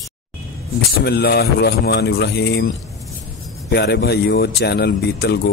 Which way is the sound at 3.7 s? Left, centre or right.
Left.